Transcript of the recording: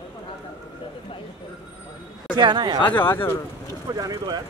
क्या ना यार, आ जाओ आ जाओ, उसको जाने दो यार।